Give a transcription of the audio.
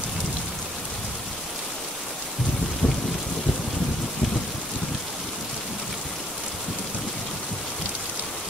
(no speech)